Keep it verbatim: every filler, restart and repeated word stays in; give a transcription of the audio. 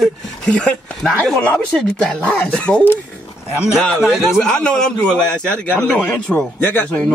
Nah, I ain't gonna lie, we should get that last, bro. I'm not, nah, nah, I know what I'm doing last. I got I'm doing intro. Yeah, got. So you know.